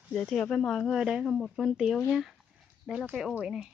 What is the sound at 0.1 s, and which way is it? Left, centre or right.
Speech, centre.